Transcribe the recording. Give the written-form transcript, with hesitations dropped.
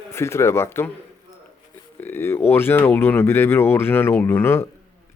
Filtreye baktım. Orijinal olduğunu, birebir orijinal olduğunu.